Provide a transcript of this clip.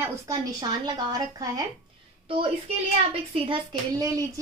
उसका निशान लगा रखा है। तो इसके लिए आप एक सीधा स्केल ले लीजिए।